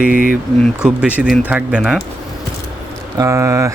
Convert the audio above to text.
খুব বেশি দিন থাকবে না।